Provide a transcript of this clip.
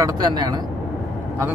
അടുത്ത് തന്നെയാണ്. അത്.